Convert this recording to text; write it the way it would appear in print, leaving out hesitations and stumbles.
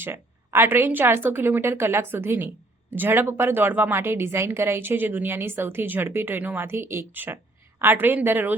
છે. આ train 400 kilometre કલાક સુધીની ઝડપ પર દોડવા માટે ડિઝાઇન કરાઈ છે, જે દુનિયાની સૌથી ઝડપી ટ્રેનોમાંથી એક છે. આ ટ્રેન દરરોજ